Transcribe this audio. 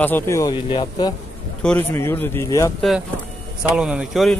Расход i yo'q deyilyapti. 400 ming yurdi deyilyapti. Salonini ko'ringlar.